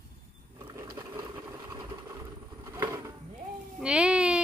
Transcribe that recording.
Yay!